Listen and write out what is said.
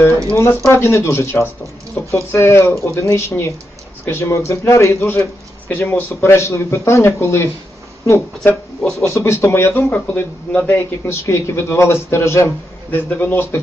Ну, насправді не дуже часто. Тобто це одиничні, скажімо, екземпляри і дуже, скажімо, суперечливі питання, коли, ну, це особисто моя думка, коли на деякі книжки, які видавалися тиражем десь 90-х.